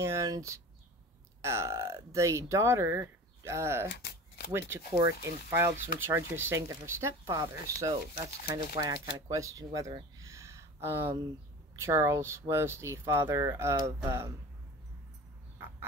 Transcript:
And the daughter went to court and filed some charges saying that her stepfather, so that's kind of why I kind of questioned whether Charles was the father of,